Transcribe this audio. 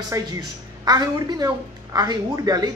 Sair disso. A REURB não. A REURB, a Lei